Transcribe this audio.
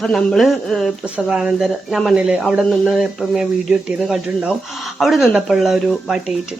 അപ്പം നമ്മൾ പ്രസവാനന്തരം ഞാൻ പറഞ്ഞില്ലേ, അവിടെ നിന്ന് ഇപ്പം ഞാൻ വീഡിയോ ഇട്ടിരുന്ന് കണ്ടിട്ടുണ്ടാവും. അവിടെ നിന്നപ്പോഴുള്ള ഒരു 8.